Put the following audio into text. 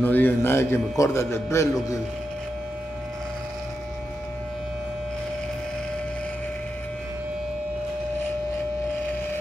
No digan nada que me corta el pelo, que...